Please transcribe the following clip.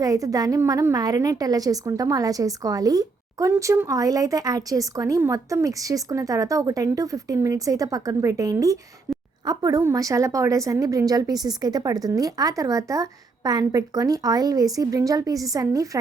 అయితే దాన్ని మనం మ్యారినేట్ ఎలా చేసుకుంటామో అలా చేసుకోవాలి. కొంచెం ఆయిల్ అయితే యాడ్ చేసుకొని మొత్తం మిక్స్ చేసుకున్న తర్వాత ఒక 10 to 15 minutes అయితే పక్కన పెట్టేయండి. అప్పుడు మసాలా పౌడర్స్ అన్నీ బ్రింజాల్ పీసెస్కి అయితే పడుతుంది. ఆ తర్వాత ప్యాన్ పెట్టుకొని ఆయిల్ వేసి బ్రింజాల్ పీసెస్ అన్నీ ఫ్రై.